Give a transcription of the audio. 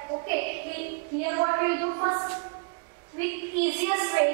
Okay, here what we will do first, with easiest way.